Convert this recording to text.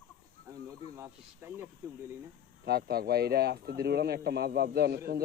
আমি নদীর মাছ টাইনা কিছু উড়ে না। থাক থাক ভাই, এটা আস্তে ধীরে উড়ানো, একটা মাছ বাদ যায় অনেকক্ষণ।